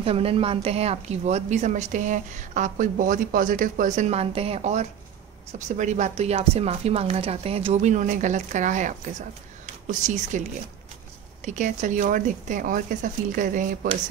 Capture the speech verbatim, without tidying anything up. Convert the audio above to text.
Feminine मानते हैं, आपकी वर्थ भी समझते हैं, आपको एक बहुत ही पॉजिटिव पर्सन मानते हैं और सबसे बड़ी बात तो ये आपसे माफ़ी मांगना चाहते हैं जो भी इन्होंने गलत करा है आपके साथ, उस चीज़ के लिए। ठीक है, चलिए और देखते हैं और कैसा फील कर रहे हैं ये पर्सन।